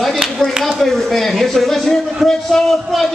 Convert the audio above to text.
I get to bring my favorite band here, so let's hear it for Craig Sauls Project.